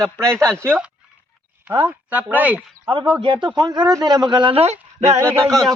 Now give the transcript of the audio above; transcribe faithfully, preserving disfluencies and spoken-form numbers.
Surprise આલશો? હા. Surprise. આપણે પાછો ઘેર તો ફોન કર્યો જ નહીં મગલા, નહીં. એટલે તો કહું.